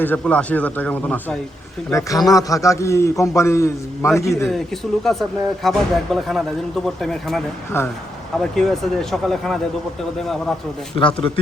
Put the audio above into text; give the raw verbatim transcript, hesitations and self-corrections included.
হিসাব করলে আশি হাজার টাকার মতন আসে। প্রায়। কিন্তু মানে খানা থাকা কি কোম্পানি মালিকই দেয়? কিছু লোক আছে আপনার খাবার দেয়, একবেলা খানা দেয়, যেমন দুপুর টাইমে খানা দেয়। হ্যাঁ। আবার কেউ আছে যে সকালে খানা দেয়, দুপুর টাইমে দেয়, আবার রাত্রেও দেয়। রাত্রে।